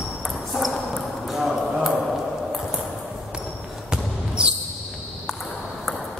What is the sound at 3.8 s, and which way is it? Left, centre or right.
Basketball bounce, centre.